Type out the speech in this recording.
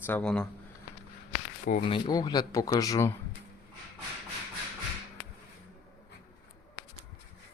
Це воно повний огляд покажу.